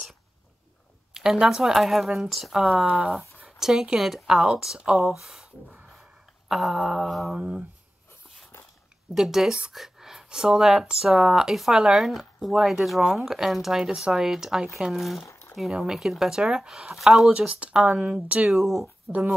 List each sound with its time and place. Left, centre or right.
1.1 s speech: centre
2.9 s speech: centre
3.4 s speech: centre
4.9 s speech: centre
7.3 s speech: centre
9.1 s speech: centre
17.3 s speech: centre
18.5 s speech: centre
19.1 s speech: right